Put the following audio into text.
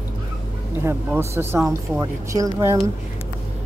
We have also some for the children.